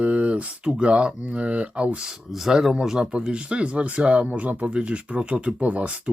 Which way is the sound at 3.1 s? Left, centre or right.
Centre.